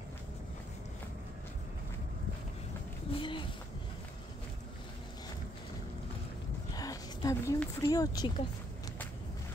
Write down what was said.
Miren. Ay, está bien frío, chicas.